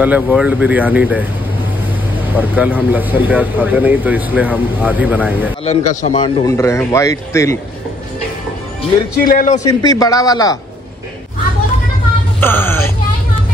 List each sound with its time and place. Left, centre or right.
0.0 s speech: centre
2.3 s speech: centre
5.7 s speech: left
9.1 s a man's voice: left
9.6 s speech: centre
12.4 s speech: centre